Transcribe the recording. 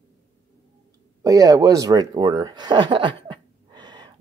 Oh yeah, it was right order.